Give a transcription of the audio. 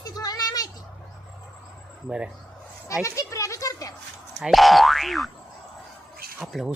ते तुम्हाला नाही माहिती. बरं. ऐक. त्याच्या टिपऱ्या बी करतात. ऐक, आपलं ऊस.